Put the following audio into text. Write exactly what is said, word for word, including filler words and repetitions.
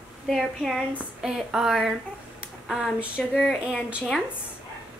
Their parents are um, Sugar and Chance.